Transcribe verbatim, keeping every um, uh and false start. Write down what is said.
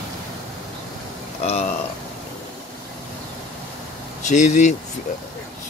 Uh, Cheesy.